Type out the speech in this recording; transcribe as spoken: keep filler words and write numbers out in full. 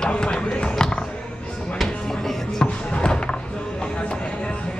That was my wrist. This is my wrist.